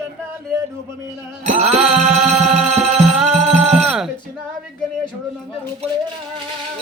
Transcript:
లే రూపమేనా? చిన్న విఘ్నేశుడు నంది రూపుడేనా?